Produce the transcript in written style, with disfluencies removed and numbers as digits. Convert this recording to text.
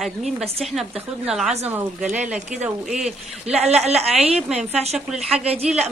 ادمين، بس إحنا بتاخدنا العظمة والجلاله كده، وإيه لا لا لا عيب، ما ينفعش اكل الحاجة دي، لا.